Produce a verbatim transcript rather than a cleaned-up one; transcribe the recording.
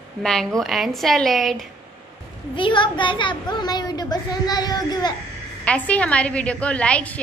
Mango and salad. We hope guys आपको हमारी video पसंद आ रही होगी। ऐसे ही हमारे वीडियो को लाइक।